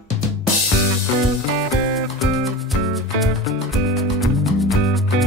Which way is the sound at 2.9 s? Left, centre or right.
Centre.